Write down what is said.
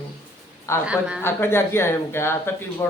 આ કજા ક્યાં એમ કે આ તકલીફ.